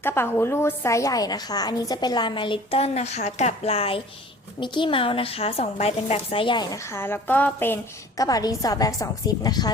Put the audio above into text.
กระเป๋าหูรูดไซส์ใหญ่นะคะ อันนี้จะเป็นลาย My Little นะคะ กับลาย มิกกี้เมาส์นะคะ2ใบเป็นแบบไซส์ใหญ่นะคะ แล้วก็เป็นกระเป๋าดินสอแบบ2ซิปนะคะ